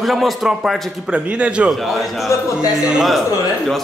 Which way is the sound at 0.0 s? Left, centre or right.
Centre.